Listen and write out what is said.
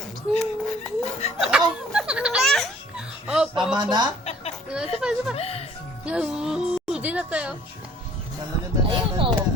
Opo. Tama na? Isa pa, isa pa. Di na tayo. Talaga na. Ayun o.